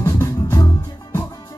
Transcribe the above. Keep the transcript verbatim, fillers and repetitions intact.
(no speech)